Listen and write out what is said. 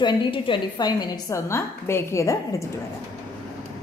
20 to 25 minutes ഒന്ന് bake ചെയ്ത് എടുത്തിട്ട് വരാം.